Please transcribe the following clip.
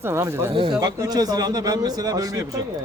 Bak 3 Haziran'da ben mesela bölme yapacağım.